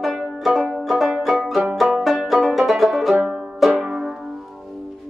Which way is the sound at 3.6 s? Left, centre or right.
Centre.